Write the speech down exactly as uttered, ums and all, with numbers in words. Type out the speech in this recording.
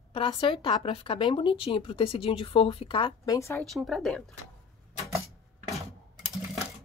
Pra acertar, pra ficar bem bonitinho, pro tecidinho de forro ficar bem certinho pra dentro.